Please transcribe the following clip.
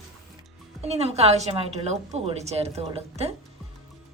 ഇനി നമുക്ക് ആവശ്യമായിട്ടുള്ള ഉപ്പ് കൂടി ചേർത്ത് കൊടുത്ത്.